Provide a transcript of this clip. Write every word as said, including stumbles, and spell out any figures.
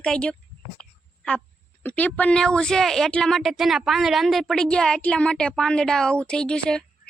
કઈ ગયું. આ પીપરને એવું છે એટલા માટે તેના પાંદડા અંદર પડી ગયા, એટલા માટે પાંદડા આવું થઈ ગયું છે.